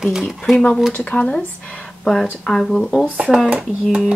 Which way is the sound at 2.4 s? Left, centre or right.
Centre.